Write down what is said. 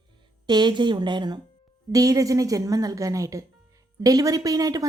തേജയുണ്ടായിരുന്നു. ധീരജിന് ജന്മം നൽകാനായിട്ട്. ഡെലിവറി പെയിനായിട്ട്.